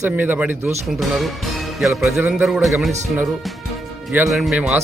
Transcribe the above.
మీద పడి దోసుకుంటున్నారు. ఇలా ప్రజలందరూ కూడా గమనిస్తున్నారు. ఇవాళ మేము.